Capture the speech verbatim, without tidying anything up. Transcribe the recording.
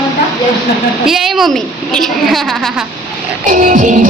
ये मम्मी.